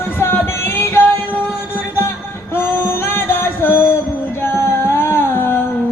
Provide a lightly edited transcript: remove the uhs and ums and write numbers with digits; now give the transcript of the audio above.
সবে জয় দুর্গা উমা দশ ভুজা।